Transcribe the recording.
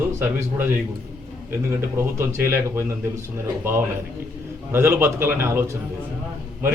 Service కూడా చేయకూడదు, ఎందుకంటే ప్రభుత్వం చేయలేకపోయిందని తెలుస్తుందనే ఒక భావన ఆయనకి. ప్రజలు బతకాలనే ఆలోచన లేదు. మరి.